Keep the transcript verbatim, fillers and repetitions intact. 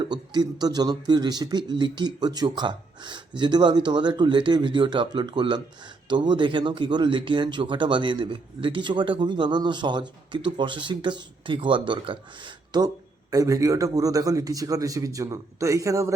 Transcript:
অত্যন্ত জনপ্রিয় রেসিপি লিটি ও চোখা। যদিও আমি তোমাদের একটু লেটে ভিডিওটা আপলোড করলাম, তবুও দেখে নাও কী করে লিটি অ্যান্ড চোখাটা বানিয়ে নেবে। লিটি চোখাটা খুবই বানানো সহজ, কিন্তু প্রসেসিংটা ঠিক হওয়ার দরকার। তো এই ভিডিওটা পুরো দেখো লিটি চোখার রেসিপির জন্য। তো এইখানে আমরা।